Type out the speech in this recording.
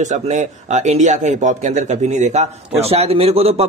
अपने इंडिया के hip hop के अंदर कभी नहीं देखा। और शायद मेरे को तो।